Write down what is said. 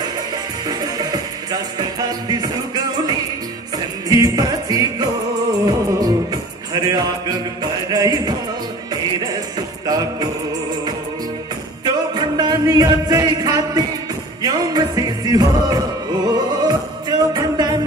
राष्ट्रघाती सुगौली सन्धिपछिको घर आँगन पराई हो हेर सुत्ताको। त्यो भन्दा नि अझै घाती यम सेसी हो, त्यो भन्दा।